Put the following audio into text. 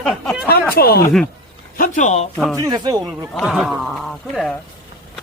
삼촌. 삼촌. 삼촌이 됐어요, 오늘 그렇고. 아, 그래.